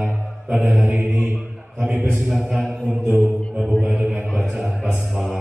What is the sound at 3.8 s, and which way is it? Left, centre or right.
Speech, right.